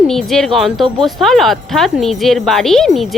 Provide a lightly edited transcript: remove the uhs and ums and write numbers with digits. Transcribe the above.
নিজের গন্তব্যস্থল অর্থাৎ নিজের বাড়ি, নিজের।